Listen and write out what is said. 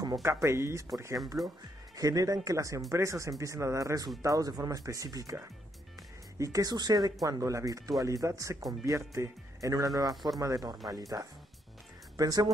Como KPIs, por ejemplo, generan que las empresas empiecen a dar resultados de forma específica. ¿Y qué sucede cuando la virtualidad se convierte en una nueva forma de normalidad? Pensemos.